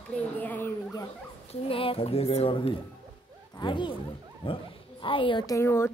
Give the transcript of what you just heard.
Prender a Emília aqui, né? Cadê a gaiola ali? Tá ali. Hã? Aí eu tenho outro.